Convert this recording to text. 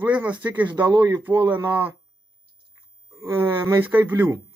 Приблизно стільки ж дало і поле на May Sky Blue.